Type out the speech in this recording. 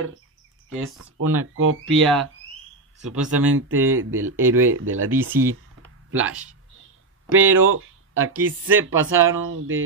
Que es una copia supuestamente del héroe de la DC, Flash. Pero aquí se pasaron de.